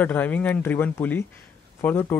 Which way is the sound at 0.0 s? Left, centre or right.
Centre.